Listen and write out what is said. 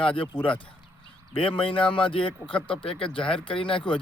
આજે પૂરા થયા. 2 મહિનામાં જે એક વખત તો પેકેજ જાહેર કરી નાખ્યું.